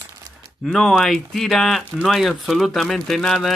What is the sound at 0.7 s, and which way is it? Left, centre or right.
Speech, centre.